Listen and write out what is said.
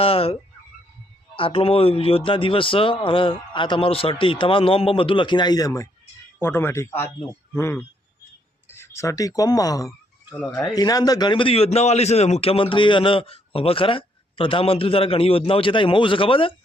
આટલો યોજના દિવસ છે અને આ તમારું સર્ટી, તમારું નામ બામ બધું લખીને આવી જાય એમાં ઓટોમેટિક. આજનું. સર્ટી કોમમાં આવે. ચલો ભાઈ. એના અંદર ઘણી બધી યોજનાઓ આલી છે મુખ્યમંત્રી અને હવે ખરા પ્રધાનમંત્રી દ્વારા ઘણી યોજનાઓ છે. ત્યાં એમાં શું છે ખબર છે?